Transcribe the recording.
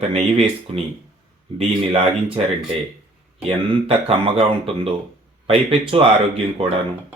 నెయ్యి వేసుకుని దీన్ని లాగించారంటే ఎంత కమ్మగా ఉంటుందో, పైపెచ్చు ఆరోగ్యం కూడాను.